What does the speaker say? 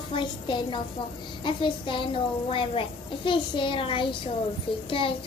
Feste nofo, efeste no wewe, efese laiso fite.